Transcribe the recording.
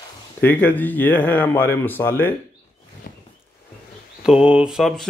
ठीक है जी, ये हैं हमारे मसाले। तो सबसे।